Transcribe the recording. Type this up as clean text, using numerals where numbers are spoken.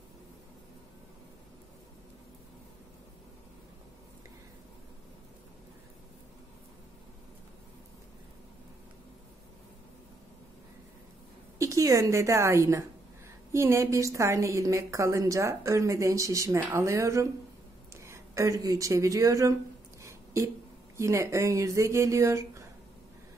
İki yönde de aynı. Yine bir tane ilmek kalınca örmeden şişime alıyorum. Örgüyü çeviriyorum. İp yine ön yüze geliyor.